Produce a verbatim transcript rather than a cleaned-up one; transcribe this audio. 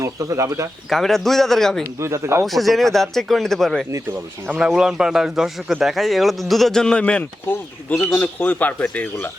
উঠতেছে গাভিটা। গাভিটা দুই দাঁতের গাভি। দুই দাঁতের গাভি, অবশ্যই জেনে দাঁত চেক করে নিতে পারবে। নিতে পারবে, সমস্যা আমরা উলান পাড়াটা দর্শককে দেখাই, এগুলো তো দুধের জন্যই মেন। খুব দুধের জন্য খুবই পারফেক্ট এগুলা।